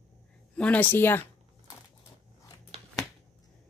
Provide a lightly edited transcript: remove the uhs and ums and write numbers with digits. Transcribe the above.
Mo na siya.